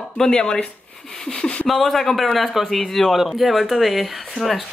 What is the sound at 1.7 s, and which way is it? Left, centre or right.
A man's voice, centre.